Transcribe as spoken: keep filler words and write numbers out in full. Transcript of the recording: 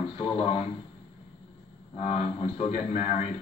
I'm still alone. Uh, I'm still getting married.